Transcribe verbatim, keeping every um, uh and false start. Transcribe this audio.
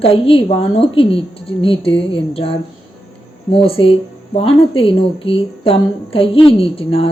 கையை வானோக்கி நீட்டு நீட்டு என்றார். மோசே வானத்தை நோக்கி தம் கையை நீட்டினார்.